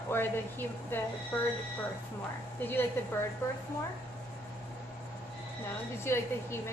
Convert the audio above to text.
Or the bird birth more? Did you like the bird birth more? No. Did you like the human?